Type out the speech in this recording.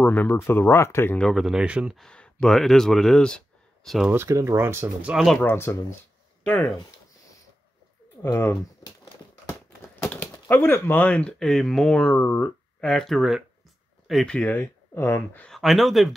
Remembered for The Rock taking over the nation, but it is what it is. So let's get into Ron Simmons. I love Ron Simmons. Damn. I wouldn't mind a more accurate APA. I know they've